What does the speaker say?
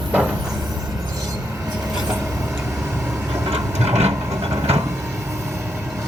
(no speech)